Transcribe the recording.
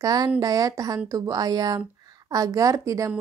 daya tahan tubuh ayam agar tidak